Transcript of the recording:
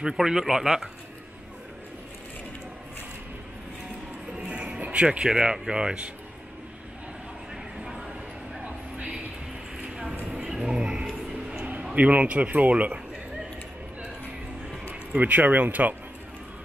We probably look like that. Check it out, guys. Even onto the floor, look. With a cherry on top.